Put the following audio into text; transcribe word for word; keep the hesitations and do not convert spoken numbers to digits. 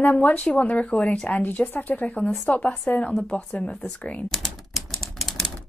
And then once you want the recording to end, you just have to click on the stop button on the bottom of the screen.